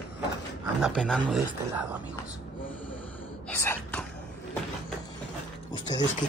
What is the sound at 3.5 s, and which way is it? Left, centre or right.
Gasp, centre.